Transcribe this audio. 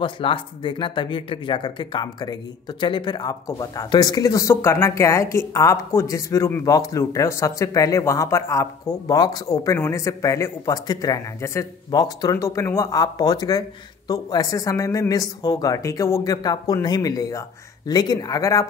बस लास्ट देखना, तभी ये ट्रिक जा करके काम करेगी। तो चलिए फिर आपको बता। तो इसके लिए दोस्तों करना क्या है कि आपको जिस भी रूम में बॉक्स लूट रहे हो सबसे पहले वहां पर आपको बॉक्स ओपन होने से पहले उपस्थित रहना है। जैसे बॉक्स तुरंत ओपन हुआ, आप पहुंच गए, तो ऐसे समय में मिस होगा, ठीक है, वो गिफ्ट आपको नहीं मिलेगा। लेकिन अगर आप